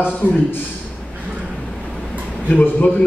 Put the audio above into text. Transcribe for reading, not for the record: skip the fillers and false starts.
Last 2 weeks, there was nothing.